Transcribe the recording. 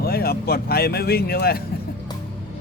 เฮ้ยปลอดภัยไม่วิ่งเนี่ยเว้ย